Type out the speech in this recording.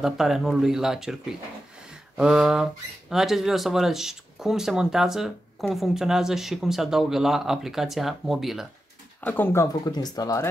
Adaptarea nulului la circuit. În acest video o să vă arăt cum se montează, cum funcționează și cum se adaugă la aplicația mobilă. Acum că am făcut instalarea,